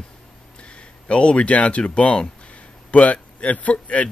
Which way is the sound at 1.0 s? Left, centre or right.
Left.